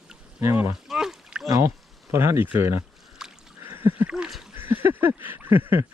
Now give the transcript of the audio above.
ยังวะ เอาพอท่านอีกเสยนะ